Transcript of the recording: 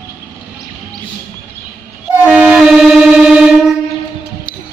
(no speech)